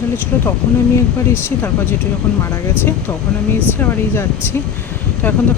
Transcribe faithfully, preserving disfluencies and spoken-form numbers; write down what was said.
ছিল তখন আমি একবার এসেছি, তারপর জেঠু যখন মারা গেছে তখন আমি এসেছি, আবার এই যাচ্ছি। তো এখন।